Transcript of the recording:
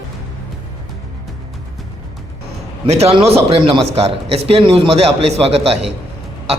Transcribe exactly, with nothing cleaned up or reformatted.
मित्रांनो, सप्रेम नमस्कार. S P N न्यूजमध्ये आपले स्वागत आहे.